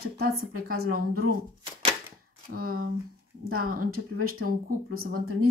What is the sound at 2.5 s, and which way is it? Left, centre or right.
Speech, right.